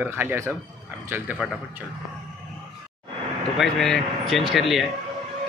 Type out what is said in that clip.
खा लिया सब, अब चलते फटाफट, चलो। तो गाइस मैंने चेंज कर लिया है।